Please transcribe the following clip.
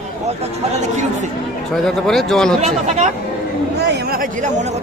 ছয় দাঁতে পরে জোয়ান হচ্ছে। আমরা জেলা মনে।